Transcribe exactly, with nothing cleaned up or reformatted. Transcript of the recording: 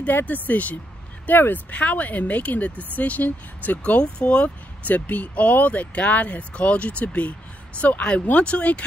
That decision. There is power in making the decision to go forth to be all that God has called you to be. So I want to encourage